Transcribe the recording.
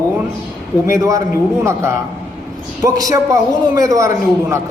उमेदवार निवडू नका, पक्ष पाहून उमेदवार निवडू नका.